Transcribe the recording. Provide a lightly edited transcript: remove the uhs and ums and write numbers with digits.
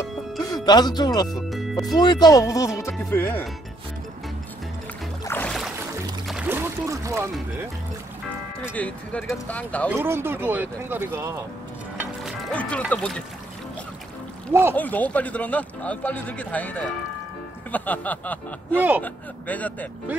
나 진짜 몰랐어. 쏘일까봐 무서워서 못 잡겠어, 얘. 요런 돌을 좋아하는데. 이렇게 탱가리가 딱 나오. 요런 돌 좋아해, 탱가리가. 어이, 들었다, 뭔지. 우와! 어이, 너무 빨리 들었나? 아, 빨리 든 게 다행이다, 야. 뭐야? 매자대.